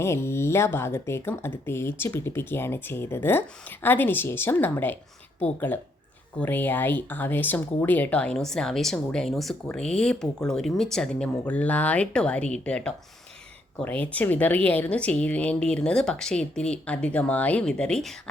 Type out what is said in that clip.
എല്ലാ ഭാഗത്തേക്കും അത് തേച്ച് പിടിപ്പിക്കുകയാണ് ചെയ്തത്. അതിനുശേഷം നമ്മുടെ പൂക്കൾ കുറേയായി ആവേശം കൂടി കേട്ടോ. ഐനൂസിന് ആവേശം കൂടി. ഐനൂസ് കുറേ പൂക്കൾ ഒരുമിച്ച് അതിന്റെ മുകളിലായിട്ട് വാരിയിട്ട് കേട്ടോ. കുറേശ്ശെ വിതറുകയായിരുന്നു ചെയ്യേണ്ടിയിരുന്നത്, പക്ഷേ ഇത്തിരി അധികമായി വിതറി.